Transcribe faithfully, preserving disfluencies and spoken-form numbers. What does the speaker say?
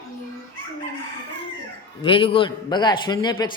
Very good. बघा, शून्यपेक्षा.